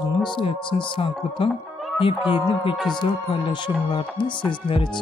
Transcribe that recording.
Elçin Sangu'dan yepyeni ve güzel paylaşımlarını sizler için.